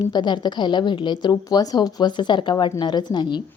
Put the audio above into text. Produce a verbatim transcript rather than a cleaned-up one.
पदार्थ खायला भेटले तर उपवास हा उपवासासारखा वाटणारच नाही.